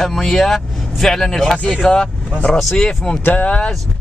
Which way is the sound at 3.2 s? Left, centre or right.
Left.